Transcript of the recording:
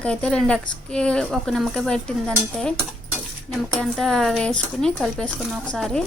అయితే 2 ఎగ్స్కి ఒక నిమ్మకాయ పెట్టింది అంతే. నిమ్మకాయ అంతా వేసుకుని కలిపేసుకున్నాం ఒకసారి.